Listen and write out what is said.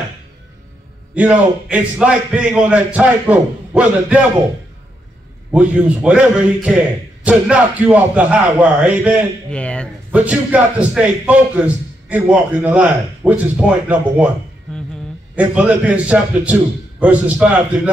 You know, it's like being on that tightrope where the devil will use whatever he can to knock you off the high wire. Amen? Yes. But you've got to stay focused in walking the line, which is point number one. Mm-hmm. In Philippians chapter 2, verses 5 through 9.